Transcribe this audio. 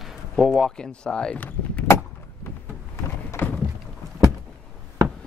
We'll walk inside.